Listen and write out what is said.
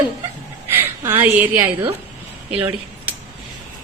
ಆ ಏರಿಯಾ ಇದು. ಇಲ್ಲಿ ನೋಡಿ.